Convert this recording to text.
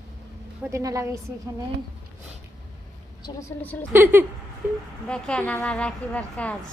পুদিনা লাগাইছি এখানে। চলো চলো চলো। দেখেন আমার রাখিবার কাজ।